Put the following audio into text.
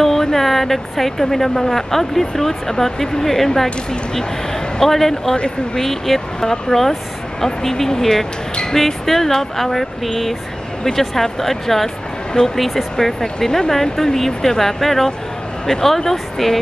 So na nag-cite kami ng mga ugly truths about living here in Baguio City. All in all, if we weigh it, mga pros of living here, we still love our place. We just have to adjust. No place is perfect din naman to live, diba? Pero with all those things,